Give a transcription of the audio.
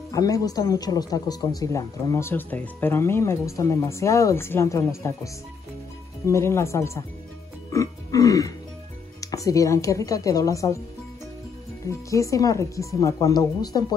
A mí me gustan mucho los tacos con cilantro, no sé ustedes, pero a mí me gustan demasiado el cilantro en los tacos. Miren la salsa. Si vieran qué rica quedó la salsa. Riquísima, riquísima. Cuando gusten pueden.